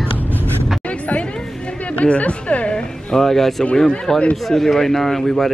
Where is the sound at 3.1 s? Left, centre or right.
Centre.